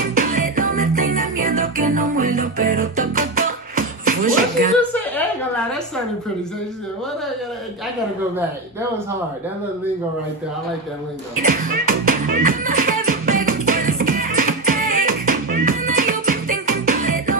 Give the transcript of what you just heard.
No me tengan miedo que no muerdo, pero toco, toco. What she just say? I ain't gonna lie, that sounded pretty sexy. She said, what I gotta go back. That was hard. That little lingo right there. I like that lingo. I'ma have you begging for this cake. I know you've been thinking about it. No.